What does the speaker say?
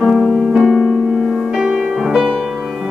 (no speech)